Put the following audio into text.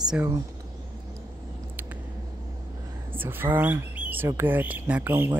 So far, so good. Knock on wood.